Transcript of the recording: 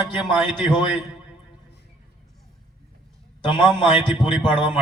માહિતી હોય, તમામ માહિતી પૂરી પાડવા.